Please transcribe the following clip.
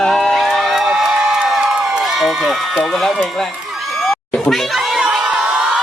บ โอเคจบไปแล้วเพลงแรก คุณเลย